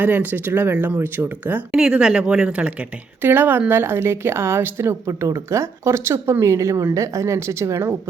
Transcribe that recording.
അതിനനുസരിച്ചുള്ള വെള്ളം ഒഴിച്ചു കൊടുക്കുക. ഇനി ഇത് നല്ലപോലെ ഒന്ന് തിളക്കട്ടെ. തിള വന്നാൽ അതിലേക്ക് ആവശ്യത്തിന് ഉപ്പിട്ട് കൊടുക്കുക. കുറച്ച് ഉപ്പ് മീനിലുമുണ്ട്, അതിനനുസരിച്ച് വേണം ഉപ്പ്.